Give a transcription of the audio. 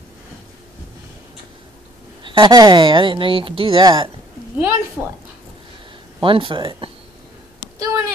Hey, I didn't know you could do that. 1 foot. 1 foot. Doing